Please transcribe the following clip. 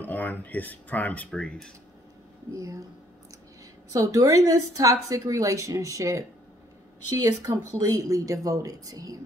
On his crime sprees. Yeah. So during this toxic relationship, she is completely devoted to him.